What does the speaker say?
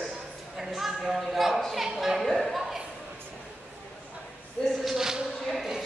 And this is the only dog she's played with. This is her first championship.